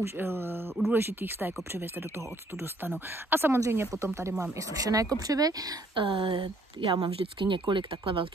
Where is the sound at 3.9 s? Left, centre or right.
Right.